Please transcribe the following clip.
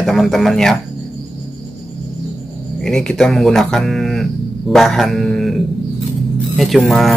Teman-teman ya. Ini kita menggunakan bahannya cuma.